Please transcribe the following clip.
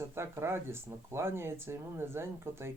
Так радісно, кланяється йому низенько та й.